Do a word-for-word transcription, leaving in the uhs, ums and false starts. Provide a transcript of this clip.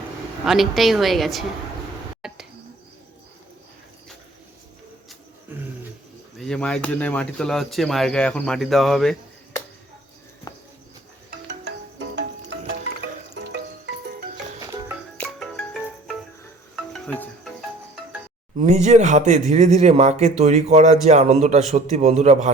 অনেকটাই হয়ে গেছে। এই যে মায়ের জন্য মাটি তোলা হচ্ছে, মায়ের গায়ে এখন মাটি দেওয়া হবে। হয়েছে। নিজের হাতে ধীরে ধীরে মাকে তৈরি করার যে আনন্দটা, সত্যি বন্ধুরা।